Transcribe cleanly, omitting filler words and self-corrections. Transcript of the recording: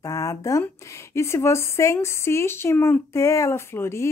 E se você insiste em manter ela florida,